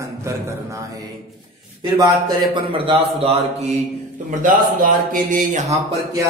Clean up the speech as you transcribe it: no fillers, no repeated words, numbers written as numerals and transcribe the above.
अंतर करना है। फिर बात करें अपन मृदा सुधार की, तो मृदा सुधार के लिए यहाँ पर क्या